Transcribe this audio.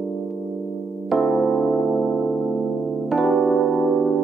(no speech)